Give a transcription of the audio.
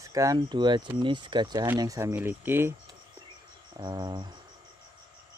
Dua jenis gajahan yang saya miliki.